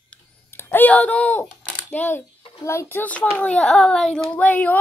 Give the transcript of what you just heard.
哎呀都，like this.